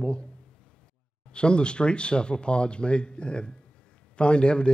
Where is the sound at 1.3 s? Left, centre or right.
Left.